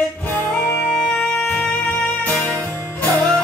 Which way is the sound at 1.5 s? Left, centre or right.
Left.